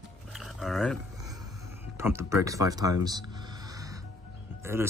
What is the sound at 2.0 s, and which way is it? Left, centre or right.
Speech, centre.